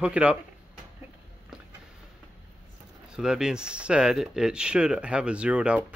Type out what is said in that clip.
Hook it up. So that being said, it should have a zeroed out